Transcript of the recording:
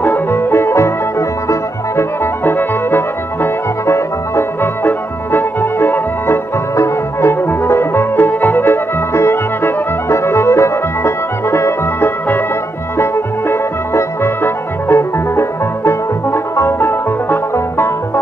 (no speech)